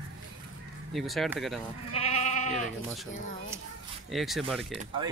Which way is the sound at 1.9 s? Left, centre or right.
Centre.